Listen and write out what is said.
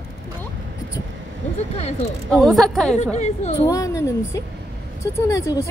그쵸. 오사카에서. 오사카에서. 좋아하는 음식? 추천해주고.